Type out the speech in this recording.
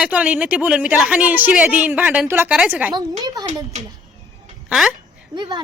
तुला नीट ते बोलून मी त्याला हानीन, शिव्या देईन, भांडण. तुला करायचं काय? मग मी भांडण तुला. हा. मी.